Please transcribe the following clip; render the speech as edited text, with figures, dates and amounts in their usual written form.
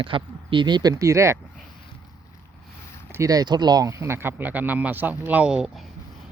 ครับ ปีนี้เป็นปีแรก ที่ได้ทดลองนะครับ แล้วก็นำมาเล่า